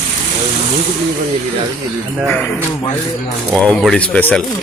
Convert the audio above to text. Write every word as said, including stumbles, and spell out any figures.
ஓம்பொடி special.